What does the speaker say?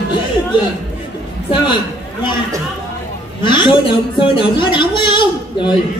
Dạ. Sao ạ? Dạ. Hả? Sôi động, sôi động. Sôi động phải không? Rồi.